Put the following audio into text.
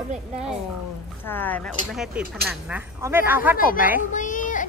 โอ้ใช่แม่อุ๊ไม่ให้ติดผนังนะออมเล็ตเอาคาดผมไหม ไม่